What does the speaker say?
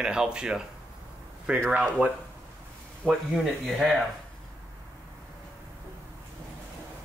And it helps you figure out what unit you have.